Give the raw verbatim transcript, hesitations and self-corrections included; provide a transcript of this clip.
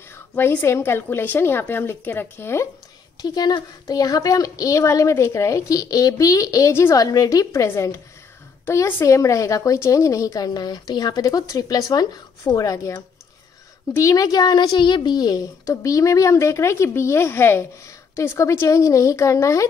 वही same calculation यहाँ पे हम लिख के रखे हैं, ठीक है ना। तो यहाँ पे हम ए वाले में देख रहे हैं कि A B edge is already present, तो ये सेम रहेगा, कोई चेंज नहीं करना है। तो यहाँ पे देखो three plus one four आ गया। बी में क्या आना चाहिए, बी ए, तो बी में भी हम देख रहे हैं कि बी ए है, तो इसको भी चेंज नहीं करना है।